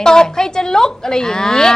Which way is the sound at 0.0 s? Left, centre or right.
Left.